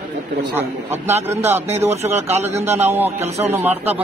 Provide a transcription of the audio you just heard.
14ರಿಂದ 15 ವರ್ಷಗಳ ಕಾಲದಿಂದ ನಾವು ಕೆಲಸವನ್ನು ಮಾಡ್ತಾ.